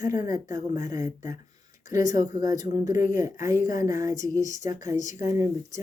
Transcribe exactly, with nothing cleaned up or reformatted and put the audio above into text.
살아났다고 말하였다. 그래서 그가 종들에게 아이가 나아지기 시작한 시간을 묻자.